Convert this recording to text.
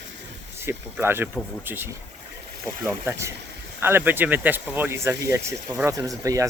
Się po plaży powłóczyć i poplątać. Ale będziemy też powoli zawijać się z powrotem z